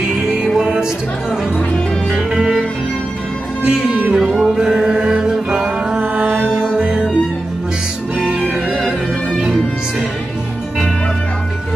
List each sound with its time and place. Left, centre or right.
0.0 s music: centre
2.3 s music: centre
3.6 s music: right
5.9 s music: right
6.5 s music: centre
9.4 s music: centre